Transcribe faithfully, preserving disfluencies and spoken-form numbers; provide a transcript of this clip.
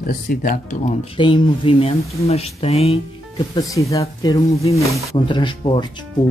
A cidade de Londres tem movimento, mas tem capacidade de ter um movimento com transportes públicos.